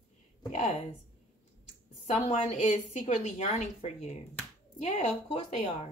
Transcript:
Yes. Someone is secretly yearning for you. Yeah, of course they are.